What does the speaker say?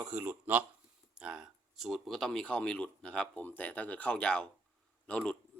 ก็คือหลุดเนาะ สูตรมันก็ต้องมีเข้ามีหลุดนะครับผมแต่ถ้าเกิดเข้ายาว แล้วหลุด